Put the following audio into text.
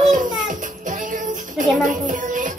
Diamantu.